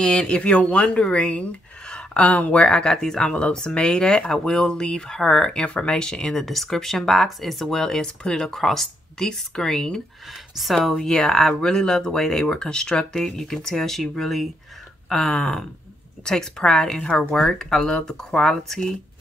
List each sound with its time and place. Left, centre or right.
0.0 s speech: centre
2.2 s speech: left
2.6 s speech: centre
10.5 s speech: centre